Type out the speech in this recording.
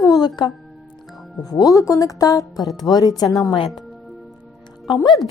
Вулика. У вулику нектар перетворюється на мед. А мед